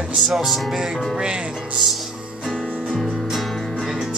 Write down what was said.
Yourself some big rings in your